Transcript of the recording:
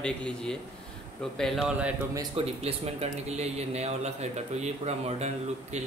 देख लीजिए। तो पहला वाला है, तो मैं इसको रिप्लेसमेंट करने के लिए ये नया वाला खरीदा। तो ये पूरा मॉडर्न लुक के।